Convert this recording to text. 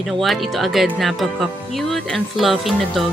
You know what? Ito agad napaka-cute and fluffy na dog.